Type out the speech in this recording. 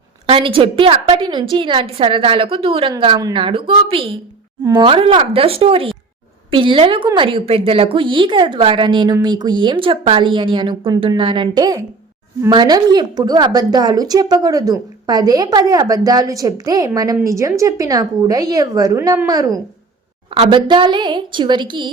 అని చెప్పి అప్పటి నుంచి ఇలాంటి సరదాలకు దూరంగా ఉన్నాడు Gopi. Moral of the story: పిల్లలకు మరియు పెద్దలకు ఈ కథ ద్వారా నేను మీకు ఏం చెప్పాలి అని అనుకుంటున్నానంటే, మనం ఎప్పుడు అబద్ధాలు చెప్పకూడదు. పదే పదే అబద్ధాలు చెప్తే మనం నిజం చెప్పినా కూడా ఎవ్వరూ నమ్మరు. అబద్ధాలే చివరికి.